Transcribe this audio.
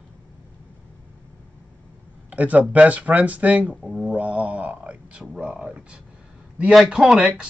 It's a best friends thing? Right. The Iconics.